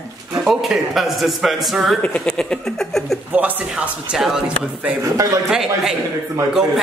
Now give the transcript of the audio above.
Okay, Pez dispenser. Boston hospitality is my favorite. I like to put my Xanax in my Go.